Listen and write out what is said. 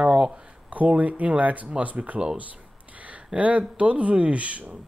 Cooling inlet must be closed. Todos os